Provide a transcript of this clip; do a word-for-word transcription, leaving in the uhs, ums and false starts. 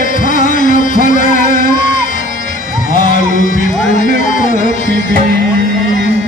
खान फल भालु विपुल कपि।